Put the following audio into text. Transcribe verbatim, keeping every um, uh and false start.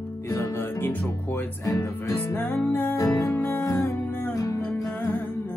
These are the intro chords and the verse. Na, na, na, na, na, na, na.